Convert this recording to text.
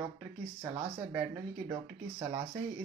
Doctor की सलाह से, वेटनरी के डॉक्टर की सलाह से ही।